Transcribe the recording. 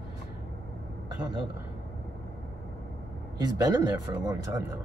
I don't know though. He's been in there for a long time though.